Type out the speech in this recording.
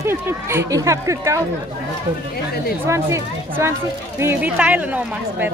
Ich hab gekauft. 20, 20. Wie teilen nochmal?